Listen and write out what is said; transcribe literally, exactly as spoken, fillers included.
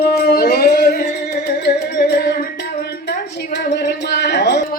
ஆண்டவன் தான் சிவபெருமான்.